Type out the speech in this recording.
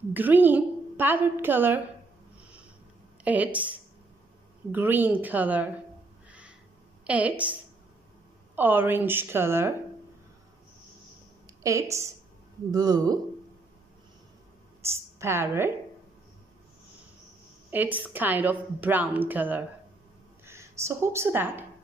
Green parrot color. It's green color. It's orange color. It's blue. It's parrot. It's kind of brown color. So hope so that